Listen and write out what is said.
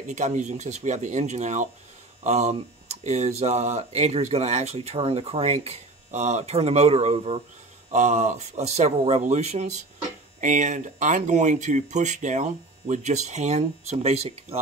Technique I'm using since we have the engine out is Andrew's going to actually turn the crank, turn the motor over several revolutions, and I'm going to push down with just hand, some basic